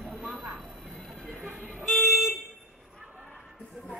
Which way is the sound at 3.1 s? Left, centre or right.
Centre.